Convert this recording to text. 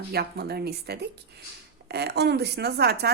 Yapmalarını istedik. Onun dışında zaten.